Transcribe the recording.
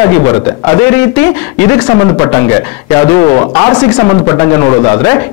ಆಗಿ ಬರುತ್ತೆ. ಅದೇ ರೀತಿ ಇದಕ್ಕೆ ಸಂಬಂಧಪಟ್ಟಂಗೆ ಯಾವುದು ಆರ್ಸಿಗೆ ಸಂಬಂಧಪಟ್ಟಂಗೆ ನೋಡೋದಾದ್ರೆ.